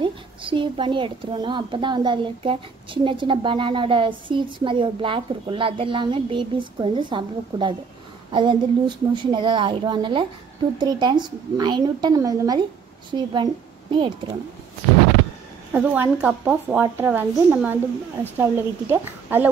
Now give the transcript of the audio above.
ஸ்வீவ் பண்ணி எடுத்துடணும். அப்போ தான் வந்து அதில் இருக்க சின்ன சின்ன பனானாவோட சீட்ஸ் மாதிரி ஒரு பிளாக் இருக்கும்ல, அதெல்லாமே பேபிஸ்க்கு வந்து சாப்பிடக்கூடாது. அது வந்து லூஸ் மோஷன் ஏதாவது ஆயிரும். அதனால் 2-3 டைம்ஸ் மைன்யூட்டாக நம்ம இந்த மாதிரி ஸ்வீவ் பண்ணி எடுத்துடணும். அது 1 கப் ஆஃப் வாட்டரை வந்து நம்ம வந்து ஸ்டவ்வில் ஊற்றிட்டு அதில்.